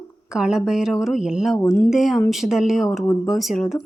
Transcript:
ಕಾಳಭೈರವರು ಎಲ್ಲ ಒಂದೇ ಅಂಶದಲ್ಲಿ ಅವರು ಉದ್ಭವಿಸಿರೋದು.